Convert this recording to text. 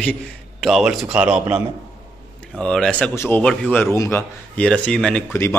Towel सुखा रहा हूँ अपना मैं। और ऐसा कुछ ओवरव्यू है रूम का। ये रस्सी मैंने खुद ही।